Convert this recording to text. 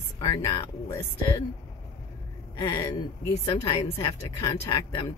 Are not listed, and you sometimes have to contact them